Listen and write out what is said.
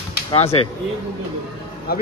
कहाँ से?